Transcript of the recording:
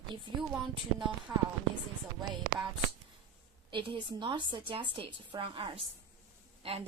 If you want to know how, this is a way, but it is not suggested from us. And